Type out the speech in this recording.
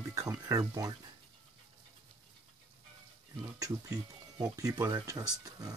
Become airborne. You know, to people, well, people that just